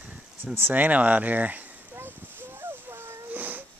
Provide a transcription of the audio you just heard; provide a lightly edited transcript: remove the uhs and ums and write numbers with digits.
It's insane out here.